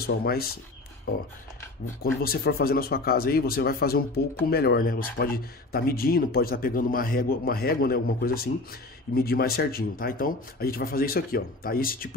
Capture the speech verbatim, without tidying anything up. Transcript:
Pessoal, mas, ó, quando você for fazer na sua casa aí, você vai fazer um pouco melhor, né? Você pode tá medindo, pode tá pegando uma régua, uma régua, né? Alguma coisa assim, e medir mais certinho, tá? Então, a gente vai fazer isso aqui, ó, tá? Esse tipo